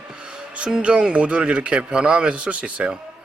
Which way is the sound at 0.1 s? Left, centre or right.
Centre.